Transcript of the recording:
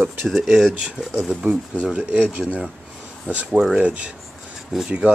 Up to the edge of the boot, because there's an edge in there, a square edge. And if you got